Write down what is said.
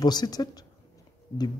Deposited.